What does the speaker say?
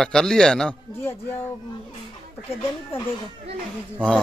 कर लिया है ना? जी जी, वो पकेदे नहीं ਪੈਂਦੇ। हाँ।